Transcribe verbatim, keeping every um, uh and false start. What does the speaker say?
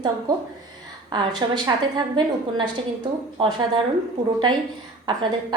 কৃতজ্ঞ। আর সবাই সাথে থাকবেন। উপন্যাসটা কিন্তু অসাধারণ, পুরোটাই আপনাদের।